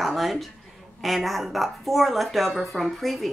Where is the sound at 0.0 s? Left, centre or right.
Centre.